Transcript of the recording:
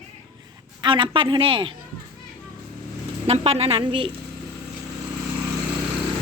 เอาน้ำปั่นเถอะแน่ น้ำปั่นอันนั้นวิ